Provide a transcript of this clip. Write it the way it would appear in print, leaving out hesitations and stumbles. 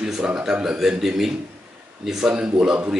000 francs ka taa bila 22 000. Ni farini b'o la, buru.